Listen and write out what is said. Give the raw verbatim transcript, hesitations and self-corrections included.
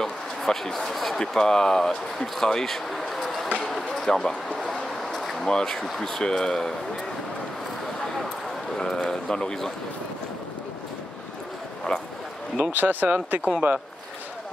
Fasciste. Si t'es pas ultra riche, t'es en bas. Moi, je suis plus euh, euh, dans l'horizon. Voilà. Donc ça, c'est un de tes combats.